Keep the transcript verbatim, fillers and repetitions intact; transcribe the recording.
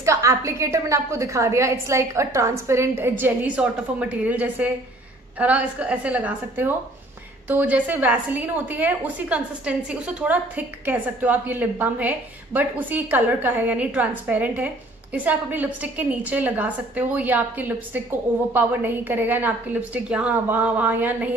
इसका एप्लीकेटर मैंने आपको दिखा दिया। It's like a transparent jelly sort of a material, जैसे और इसको ऐसे लगा सकते हो। तो जैसे वैसलीन होती है उसी कंसिस्टेंसी, उसे थोड़ा थिक कह सकते हो आप, ये लिप बाम है बट उसी कलर का है, यानी ट्रांसपेरेंट है। इसे आप अपनी लिपस्टिक के नीचे लगा सकते हो, ये आपकी लिपस्टिक को ओवर पावर नहीं करेगा ना आपकी लिपस्टिक यहाँ वहाँ वहाँ यहाँ नहीं।